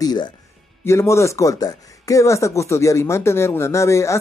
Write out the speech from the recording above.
Y el modo escolta, que basta custodiar y mantener una nave.